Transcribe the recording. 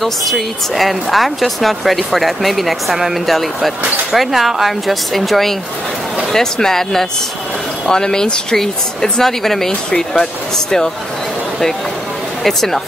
Streets, and I'm just not ready for that. Maybe next time I'm in Delhi, but right now I'm just enjoying this madness on a main street. It's not even a main street, but still, like, it's enough.